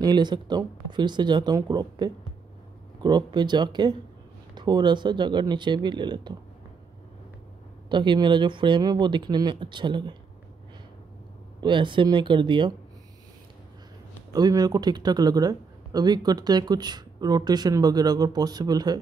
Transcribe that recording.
नहीं ले सकता हूँ। फिर से जाता हूँ क्रॉप पे, क्रॉप पे जाके थोड़ा सा जगह नीचे भी ले लेता हूँ ताकि मेरा जो फ्रेम है वो दिखने में अच्छा लगे। तो ऐसे मैं कर दिया। अभी मेरे को ठीक ठाक लग रहा है। अभी करते हैं कुछ रोटेशन वगैरह अगर पॉसिबल है।